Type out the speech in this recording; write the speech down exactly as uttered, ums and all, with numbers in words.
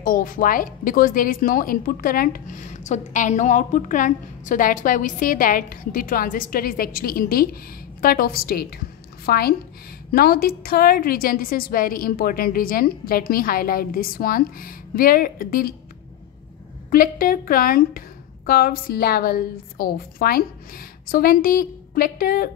Off. Why? Because there is no input current so and no output current. So that's why we say that the transistor is actually in the cutoff state. Fine. Now the third region, this is very important region. Let me highlight this one, where the collector current curves levels off. Fine. So when the collector